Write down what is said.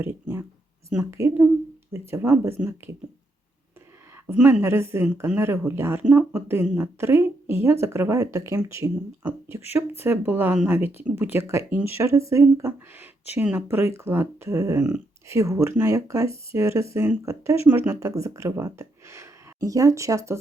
З накидом, лицьова без накиду. В мене резинка нерегулярна, 1 на 3, і я закриваю таким чином. А якщо б це була навіть будь-яка інша резинка, чи, наприклад, фігурна якась резинка, теж можна так закривати. Я часто